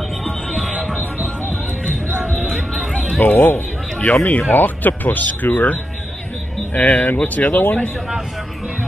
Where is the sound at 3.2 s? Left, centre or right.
Left.